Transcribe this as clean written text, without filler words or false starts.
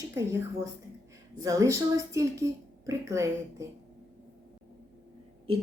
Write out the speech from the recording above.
Є хвостик. Залишилось тільки приклеїти. І